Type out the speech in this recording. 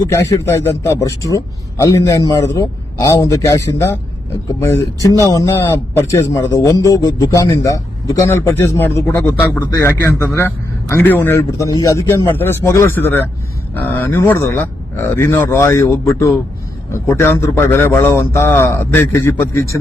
Cash ಇಡ್ತಾ ಇದ್ದಂತ ಭ್ರಷ್ಟರು ಅಲ್ಲಿಂದ ಏನ್ ಮಾಡಿದ್ರು, ಆ ಒಂದು ಕ್ಯಾಶ್ ಇಂದ ಚಿನ್ನವನ್ನ ಪರ್ಚೇಸ್ ಮಾಡಿದ್ರು. ಒಂದು ದುಕಾನಿಂದ, ದುಕಾನಲ್ಲಿ ಪರ್ಚೇಸ್ ಮಾಡಿದ್ರು ಕೂಡ ಗೊತ್ತಾಗ್ಬಿಡುತ್ತೆ. ಯಾಕೆ ಅಂತಂದ್ರೆ ಅಂಗಡಿ ಅವನು ಹೇಳ್ಬಿಡ್ತಾನೆ. ಈಗ ಅದಕ್ಕೆ ಏನ್ ಮಾಡ್ತಾರೆ, ಸ್ಮಗ್ಲರ್ಸ್ ಇದಾರೆ. ನೀವು ನೋಡಿದ್ರಲ್ಲ, ರೀನಾ ರಾಯ್ ಹೋಗ್ಬಿಟ್ಟು ಕೋಟ್ಯಾಂತರ ರೂಪಾಯಿ ಬೆಲೆ ಬಾಳುವಂತ 15 ಕೆಜಿ 20 ಕೆಜಿ.